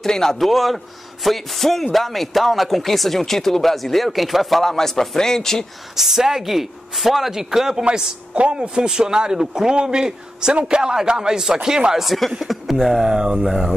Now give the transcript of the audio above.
Treinador, foi fundamental na conquista de um título brasileiro, que a gente vai falar mais pra frente. Segue fora de campo, mas como funcionário do clube. Você não quer largar mais isso aqui, Márcio? Não, não.